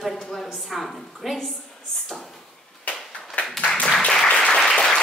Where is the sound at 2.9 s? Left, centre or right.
Left.